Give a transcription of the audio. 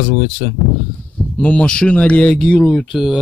Но машина реагирует.